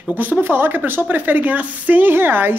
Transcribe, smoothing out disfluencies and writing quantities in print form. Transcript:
Eu costumo falar que a pessoa prefere ganhar R$ 100